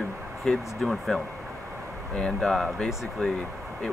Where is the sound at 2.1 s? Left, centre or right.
Centre.